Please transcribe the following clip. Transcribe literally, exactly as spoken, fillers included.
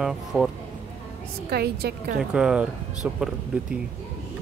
Ford Skyjacker. Jacker Super Duty.